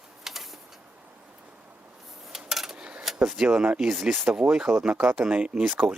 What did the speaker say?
Сделана из листовой холоднокатанной низкоуглеродной.